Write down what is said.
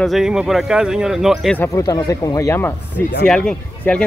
Seguimos por acá, señores. No, esa fruta no sé cómo se llama. Si alguien.